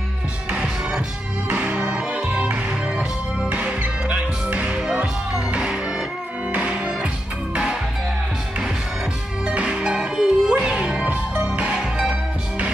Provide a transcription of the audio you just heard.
Nice.